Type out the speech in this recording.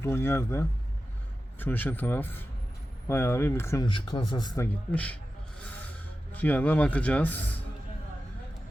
Yerde köşe taraf bayağı bir bükülmüş. Kasası da gitmiş. Cihaza bakacağız.